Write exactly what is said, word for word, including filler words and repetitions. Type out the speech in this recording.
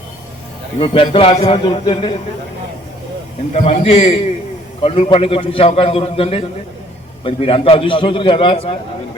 ఇప్పుడు పెద్దల ఆశీర్వాదం దొరుకుతుందండి. ఇంతమంది కన్నుల పండుగ చూసే అవకాశం దొరుకుతుందండి. మరి మీరు అంత అదృష్టవంతులు కదా.